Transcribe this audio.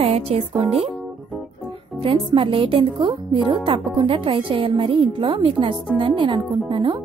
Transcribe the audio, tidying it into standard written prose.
తయారు చేసుకోండి. ఫ్రెండ్స్, మరి లేట్ ఎందుకు, మీరు తప్పకుండా ట్రై చేయాలి. మరి ఇంట్లో మీకు నచ్చుతుందని నేను అనుకుంటున్నాను.